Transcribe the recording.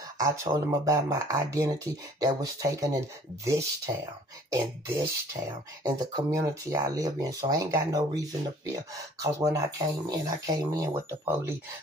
I told him about my identity that was taken in this town, in this town, in the community I live in. So I ain't got no reason to fear, because when I came in, I came in with the police.